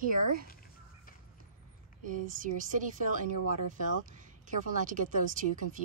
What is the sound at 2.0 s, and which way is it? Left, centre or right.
Speech, right.